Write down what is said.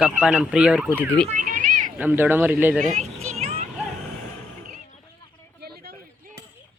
ಅಪ್ಪ, ನಮ್ಮ ಪ್ರಿಯವ್ರು ಕೂತಿದ್ವಿ. ನಮ್ಮ ದೊಡ್ಡಮ್ಮರು ಇಲ್ಲೇ ಇದ್ದಾರೆ.